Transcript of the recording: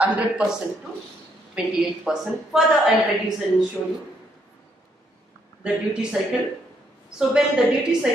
100% to 28%. Further, I'll reduce and show you the duty cycle. So when the duty cycle